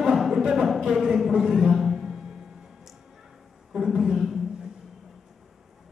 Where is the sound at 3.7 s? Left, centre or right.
Centre.